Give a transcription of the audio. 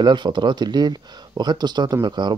خلال فترات الليل، وقد تستخدم الكهرباء.